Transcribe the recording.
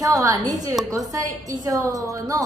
今日は25歳以上の